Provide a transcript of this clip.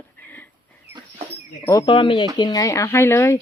โอ้เพราะว่าไม่อยากกินไง เอาให้เลย